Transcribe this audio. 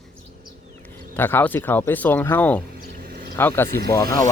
ถ้าเขาสิเข้าไปส่งเฮา เขาก็สิบอกเฮาว่